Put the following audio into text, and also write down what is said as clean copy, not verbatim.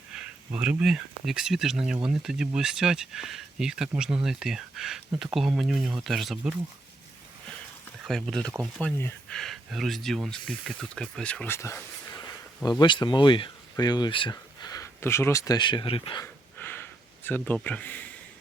Бо гриби, як світиш на нього, вони тоді блистять, і їх так можна знайти. Ну, такого манюнього теж заберу. Нехай буде до компанії. Груздів вон скільки тут, капець просто. Ви бачите, малий появився. Тож росте ще гриб. Це добре.